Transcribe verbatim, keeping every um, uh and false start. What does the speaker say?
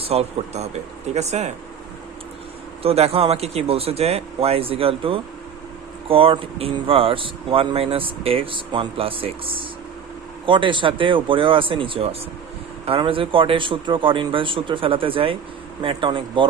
Solve করতে হবে, ঠিক আছে? তো দেখো, আমাকে কি বলছে যে y is equal to cot inverse one minus x one plus x। কটের সাথে উপরেও আছে, নিচেও আছে। আর আমরা যদি কটের সূত্র, কট ইনভার্স সূত্র ফেলাতে যাই, ম্যাথটা অনেক বড়।